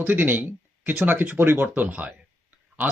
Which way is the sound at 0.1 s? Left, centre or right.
Right.